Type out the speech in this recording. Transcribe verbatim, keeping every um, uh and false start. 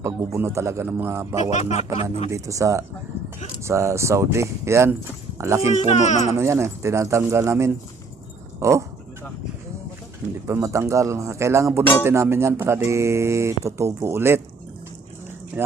Pagbubuno talaga ng mga bawal na pananim dito sa sa Saudi. Yan, ang laking puno ng ano yan eh. Tinatanggal namin. Oh. Hindi pa matanggal. Kailangan bunutin namin yan para di tutubo ulit.